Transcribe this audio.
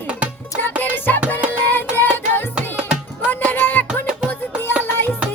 জাতের সাপের লেজে ধরছি, মনের এখন বুঝ দিয়া লাইছি।